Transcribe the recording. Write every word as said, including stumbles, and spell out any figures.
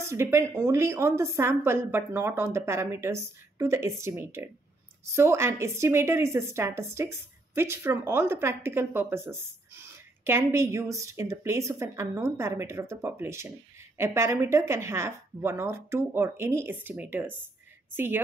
Depend only on the sample but not on the parameters to the estimated. So an estimator is a statistics which from all the practical purposes can be used in the place of an unknown parameter of the population. A parameter can have one or two or any estimators. See here.